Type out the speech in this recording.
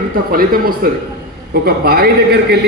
అంత ఫలితం వస్తుంది. ఒక బావి దగ్గరికి వెళ్ళి.